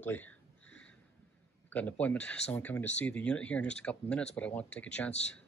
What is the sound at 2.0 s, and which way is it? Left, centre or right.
Speech, centre.